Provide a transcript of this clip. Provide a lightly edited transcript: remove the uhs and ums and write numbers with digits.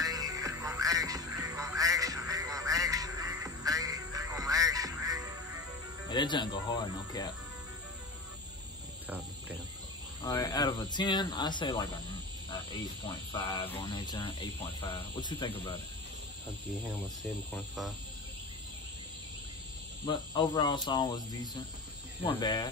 Hey, that junk go hard, no cap. Alright, out of a 10, I say like a 8.5 on that junk. 8.5. What you think about it? I give him a 7.5. But overall song was decent. Wasn't bad.